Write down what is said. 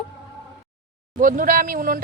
বন্ধুরা, আমি উনুনটা